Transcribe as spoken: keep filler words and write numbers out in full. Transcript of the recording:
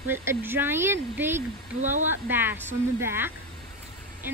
With a giant big blow-up bass on the back.